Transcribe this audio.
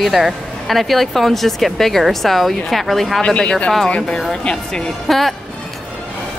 Either. And I feel like phones just get bigger, so you can't really have a bigger phone. Get bigger. I can't see.